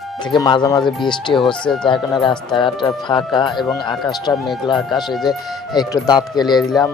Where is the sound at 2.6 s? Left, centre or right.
Centre.